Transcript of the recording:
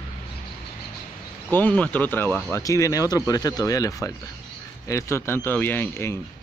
Con nuestro trabajo. Aquí viene otro, pero este todavía le falta. Estos están todavía en